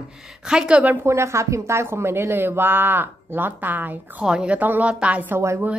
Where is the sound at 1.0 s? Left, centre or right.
Right.